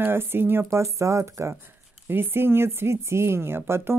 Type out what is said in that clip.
Осенняя посадка, весеннее цветение, потом.